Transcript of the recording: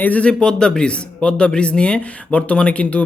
এই যে পদ্মা ব্রিজ নিয়ে বর্তমানে কিন্তু